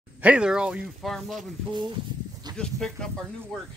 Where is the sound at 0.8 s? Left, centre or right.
Centre.